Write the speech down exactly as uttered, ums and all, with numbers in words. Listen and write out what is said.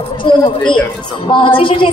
付出的努力。呃，其实这。